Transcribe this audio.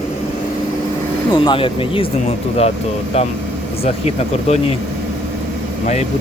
Ну, нам як ми їздимо туди, то там захід на кордоні має бути.